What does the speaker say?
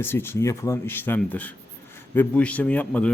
için yapılan işlemdir. Ve bu işlemi yapmadan